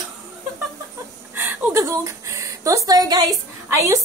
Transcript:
Ugag. Toaster, guys. I use